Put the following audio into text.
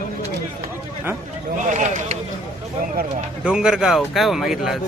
हा? डोंगरगाव. काय भाव मागितला आज?